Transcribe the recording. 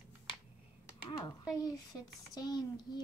Ow. You should stay in here.